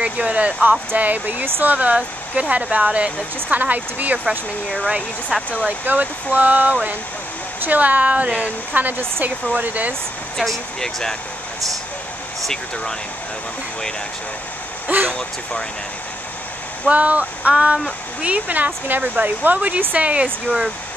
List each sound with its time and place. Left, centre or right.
0.0 s speech: right
5.3 s speech: centre
5.7 s speech: right
8.7 s speech: right
10.3 s speech: centre
15.0 s speech: centre
16.8 s speech: right